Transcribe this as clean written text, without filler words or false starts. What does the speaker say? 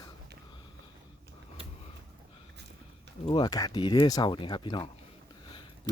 โอ้อากาศดีเด้เช้านี่ครับพี่น้อง